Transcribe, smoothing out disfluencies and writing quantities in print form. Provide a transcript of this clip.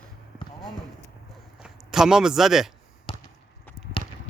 Tamam mı? Tamamız hadi.